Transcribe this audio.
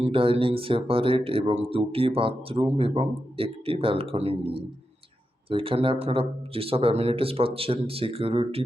Dining separate এবং দুটি bathroom এবং একটি ব্যালকনি নিয়ে। তো এখানে আপনারা যেসব অ্যামিনিটিস পাচ্ছেন, সিকিউরিটি।